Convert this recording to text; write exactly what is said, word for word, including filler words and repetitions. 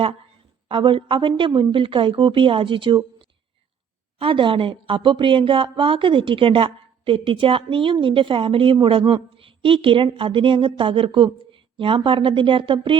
അവൾ അവന്റെ മുൻപിൽ കൈകൂപ്പി യാചിച്ചു. അതാണ്. അപ്പോൾ പ്രിയങ്ക, വാക്ക് തെറ്റിക്കണ്ട. തെറ്റിച്ചാ നീയും നിന്റെ ഫാമിലിയും മുടങ്ങും. ഈ കിരൺ അതിനെ അങ്ങ് തകർക്കും. ഞാൻ പറഞ്ഞതിന്റെ അർത്ഥം പ്രിയ.